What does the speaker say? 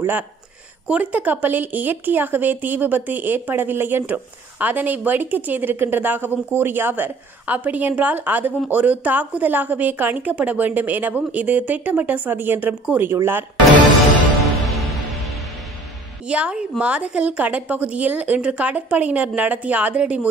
குறித்த கப்பலில் இயற்கையாகவே தீ விபத்து ஏற்படவில்லை என்றும் அதனை வெடிக்கச் செய்திருக்கின்றதாகவும் கூறிய அவர், அப்படியென்றால் அதுவும் ஒரு தாக்குதலாகவே கணிக்கப்பட வேண்டும் எனவும் இது திட்டமிட்ட சதி என்றும் கூறியுள்ளார். யாழ் மாதகல் கடற்பகுதியில் இன்று கடற்படையினர் நடத்திய அதிரடி